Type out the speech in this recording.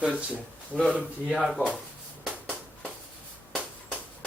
그렇지. 우리가 좀 뒤에 할 거.